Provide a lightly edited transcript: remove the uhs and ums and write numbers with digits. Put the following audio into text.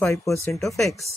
5% of X.